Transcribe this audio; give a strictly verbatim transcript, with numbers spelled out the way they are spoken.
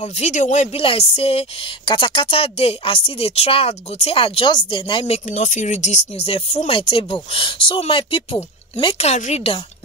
Video wey be like say katakata dey, I still dey try out go take adjust them, na make me no fit read this news. Dem full my table. So my people, make I read am.